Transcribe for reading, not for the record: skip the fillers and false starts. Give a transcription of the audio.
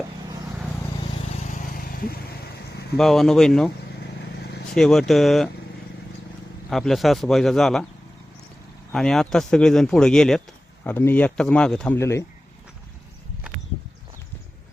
भावानो बहिणो, शेवट आपल्या सासूबाईचा झाला आणि आत्ताच सगळेजण पुढे गेल्यात. आता मी एकटाच मागं थांबलेलो आहे.